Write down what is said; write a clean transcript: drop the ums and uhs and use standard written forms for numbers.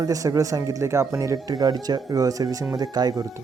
ते सगळं सांगितलं की आपण इलेक्ट्रिक गाडीच्या सर्व्हिसिंगमध्ये काय करतो.